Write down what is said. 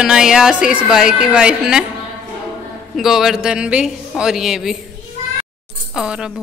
बनाया आशीष भाई की वाइफ ने, गोवर्धन भी और ये भी। और अब।